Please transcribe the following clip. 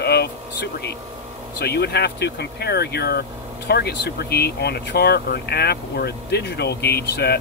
Of superheat. So you would have to compare your target superheat on a chart or an app or a digital gauge set.